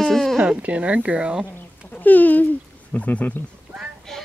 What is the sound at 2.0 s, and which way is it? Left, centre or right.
Speech, left.